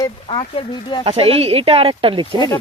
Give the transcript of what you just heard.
আখের ভিডিও। আচ্ছা, এটা আর একটা দেখছি নাকি?